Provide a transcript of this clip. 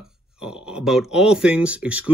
about all things exclusive.